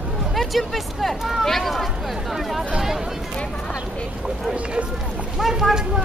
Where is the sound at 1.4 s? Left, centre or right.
Centre.